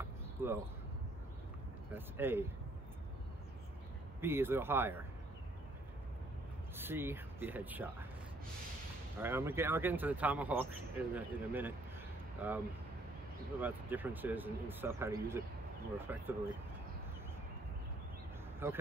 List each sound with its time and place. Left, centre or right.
0.0 s a sound: centre
2.0 s speech: centre
4.2 s speech: centre
6.8 s speech: centre
9.2 s speech: centre
18.6 s speech: centre